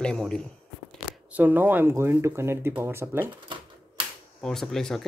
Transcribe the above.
Module. So now I'm going to connect the power supply socket.